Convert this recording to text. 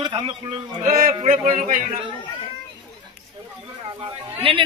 Pure, pure.